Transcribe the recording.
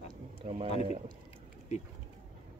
ทำไม อันนี้ปิด